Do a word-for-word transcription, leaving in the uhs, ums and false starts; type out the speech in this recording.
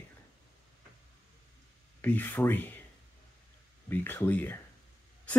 Be free. Be clear.